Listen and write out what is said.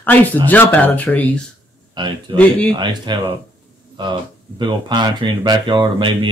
I used to jump out of trees. I did too. Didn't you? I used to have a big old pine tree in the backyard. I made me